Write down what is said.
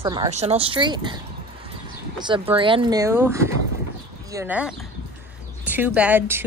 From Arsenal Street. It's a brand new unit, 2 bed, 2